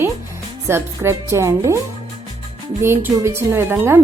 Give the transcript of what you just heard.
Subscribe చేయండి. నేను చూపించిన విధంగా.